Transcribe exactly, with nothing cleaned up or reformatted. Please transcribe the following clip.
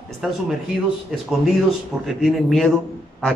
Están sumergidos, escondidos, porque tienen miedo a